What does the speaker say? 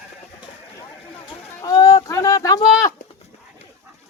ओ खाना थांबा.